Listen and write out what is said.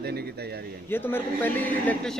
देने की तैयारी है? ये तो मेरे को पहली लैक्टेशन।